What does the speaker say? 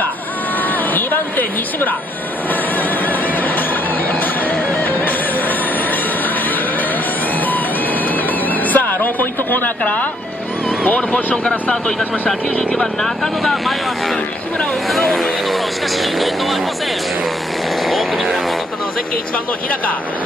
2番手西村。さあローポイントコーナーからボールポジションからスタートいたしました。99番中野が前を走る、西村を伺おうというところ、しかし順に変動はありません。オープニングラップを取ったのはゼッケン1番の日高。